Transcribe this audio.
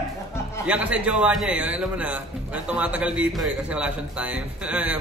Yan kasi jowa niya eh. Alam mo na, walang tumatagal dito eh kasi wala siyang time.